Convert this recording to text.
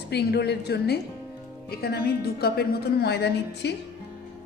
Spring রোলের জন্যে এখানে আমি 2 কাপের মতন ময়দা নিচ্ছি।